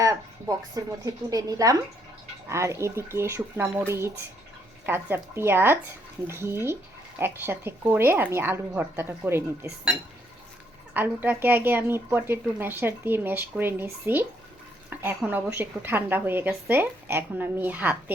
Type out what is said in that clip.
বক্সের মধ্যে তুলে নিলাম। আর এদিকে শুকনা মরিচ, কাঁচা পেঁয়াজ, ঘি একসাথে করে আমি আলু ভর্তাটা করে নিতেছি। আলুটাকে আগে আমি পটেটো ম্যাশার দিয়ে ম্যাশ করে নিছি। এখন অবশ্য একটু ঠান্ডা হয়ে গেছে। এখন আমি হাতে।